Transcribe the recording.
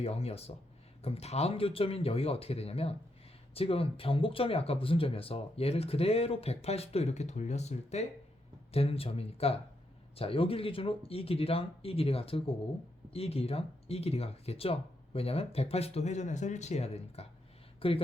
0이었어. 그럼 다음 교점인 여기가 어떻게 되냐면 지금 변곡점이 아까 무슨 점이었어? 얘를 그대로 180도 이렇게 돌렸을 때 되는 점이니까 자, 여기를 기준으로 이 길이랑 이 길이 같을 거고 이 길이랑 이 길이가 같겠죠? 왜냐면 180도 회전해서 일치해야 되니까. 그러니까.